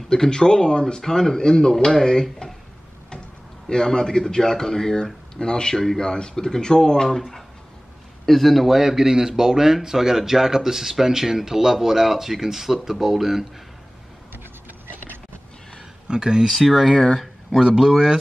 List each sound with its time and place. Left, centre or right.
0.1 s speech: centre
3.6 s a man's voice: centre
16.1 s speech: centre
16.4 s speech: centre
17.6 s speech: centre